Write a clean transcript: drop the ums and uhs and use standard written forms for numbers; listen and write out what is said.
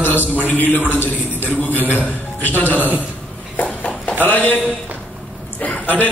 మళ్ళీ నీళ్ళు ఇవ్వడం జరిగింది తెలుగు గంగ కృష్ణా జలాలు. అలాగే అంటే.